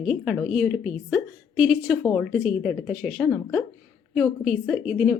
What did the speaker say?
കണ്ടോ, ഈ ഒരു പീസ് തിരിച്ച് ഫോൾഡ് ചെയ്തെടുത്ത ശേഷം നമുക്ക് യോക്ക് പീസ് ഇതിന്.